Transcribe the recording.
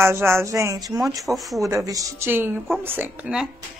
Já, gente, um monte de fofura, vestidinho, como sempre, né?